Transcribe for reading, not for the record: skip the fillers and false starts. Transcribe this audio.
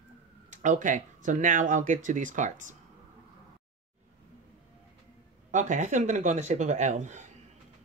Okay, so now I'll get to these cards. Okay, I think I'm going to go in the shape of an L.